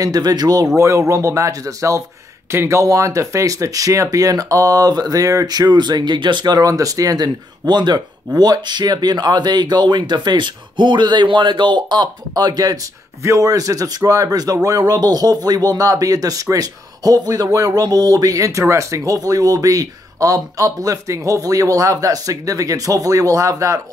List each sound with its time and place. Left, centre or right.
0.0 s speech: right
0.7 s speech: right
2.5 s speech: right
2.8 s speech: right
6.7 s speech: right
13.2 s speech: right